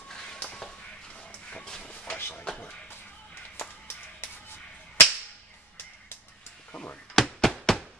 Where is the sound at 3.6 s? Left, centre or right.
Left.